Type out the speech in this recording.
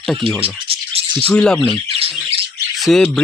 কী হলো? কিছুই লাভ নেই। সে।